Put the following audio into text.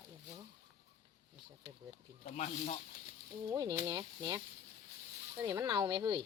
โอ้โห นี่จะไปเบิดกิน แต่มันเนาะ อุ้ย นี่เนี่ย เนี่ย ตัวนี้มันเน่าไหมเฮ้ย